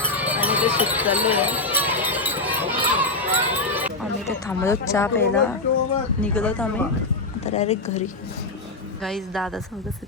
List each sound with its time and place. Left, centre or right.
0.2 s jingle bell: centre
4.4 s speech: centre
7.4 s speech: left
9.0 s speech: centre